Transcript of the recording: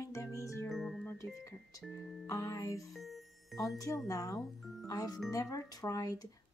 Them easier or more difficult? Until now, I've never tried.